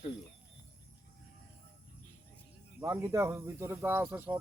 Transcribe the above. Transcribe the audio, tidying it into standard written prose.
বাঙ্গিটা ভিতরে যা আছে সব।